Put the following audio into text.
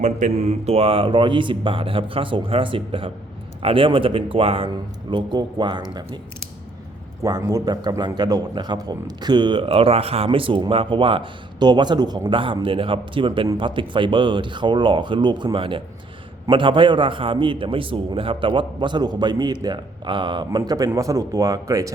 มันเป็นตัว 120 บาทนะครับ ค่าส่ง 50 นะครับ อันนี้มันจะเป็นกวางโลโก้กวางแบบนี้ กวางมูสแบบกำลังกระโดดนะครับผม คือราคาไม่สูงมากเพราะว่าตัววัสดุของด้ามเนี่ยนะครับที่มันเป็นพลาสติกไฟเบอร์ที่เขาหล่อขึ้นรูปขึ้นมาเนี่ย มันทำให้ราคามีดเนี่ยไม่สูงนะครับ แต่ว่าวัสดุของใบมีดเนี่ย มันก็เป็นวัสดุตัวเกรด